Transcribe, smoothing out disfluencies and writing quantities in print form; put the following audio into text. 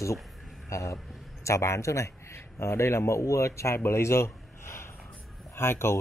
Sử dụng chào bán trước này. Đây là mẫu Trailblazer hai cầu.